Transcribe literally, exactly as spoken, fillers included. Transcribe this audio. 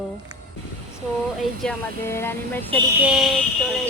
So এই যে আমাদের অ্যানিভার্সারি কেক চলে।